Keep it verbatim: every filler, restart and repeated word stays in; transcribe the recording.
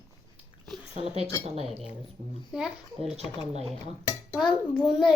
Salatayı çatalla ye Yavuz bunu. Ne? Böyle çatalla ye. Al. Ben bunu.